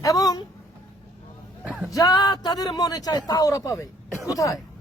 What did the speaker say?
এবং যা তাদের মনে চায় তা ওরা পাবে। কোথায়?